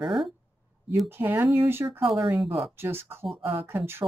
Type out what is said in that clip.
You can use your coloring book. Just control.